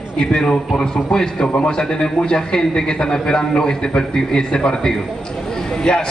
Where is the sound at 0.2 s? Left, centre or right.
Left.